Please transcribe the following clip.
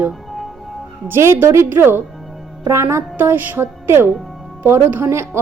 যে দরিদ্র প্রাণাত্যয় সত্ত্বেও পরধনে।